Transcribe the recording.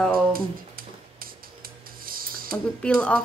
So, magpi-peel off.